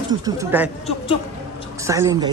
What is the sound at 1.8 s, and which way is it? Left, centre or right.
Speech, centre.